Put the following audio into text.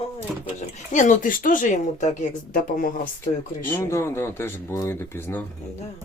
Ой, Боже. Ні, ну ти ж теж йому так як допомагав з тою кришею. Ну да, теж були допізна. Да.